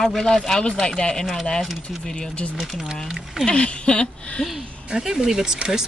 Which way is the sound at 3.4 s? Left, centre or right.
Left.